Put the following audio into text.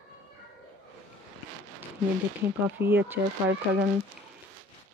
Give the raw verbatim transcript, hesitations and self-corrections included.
ये देखें, काफ़ी अच्छा है, फाइव थाउजेंड।